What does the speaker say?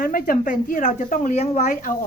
นั้นไม่จำเป็นที่เราจะต้องเลี้ยงไว้เอาอ